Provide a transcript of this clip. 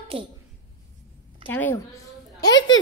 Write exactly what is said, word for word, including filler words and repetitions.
Ok, ya veo. Este.